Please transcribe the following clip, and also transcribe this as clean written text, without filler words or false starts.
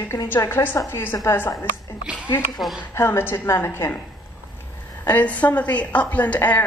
You can enjoy close-up views of birds like this beautiful helmeted manakin. And in some of the upland areas,